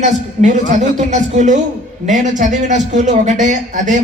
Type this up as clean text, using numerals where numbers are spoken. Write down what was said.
మీరు చదువుతున్న స్కూలు, నేను చదివిన స్కూలు ఒకటే, అదే.